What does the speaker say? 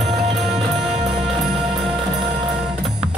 (no speech)